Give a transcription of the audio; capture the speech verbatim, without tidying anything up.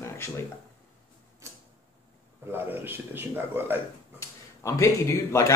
Actually. A lot of other shit that you're not gonna like. I'm picky, dude. Like,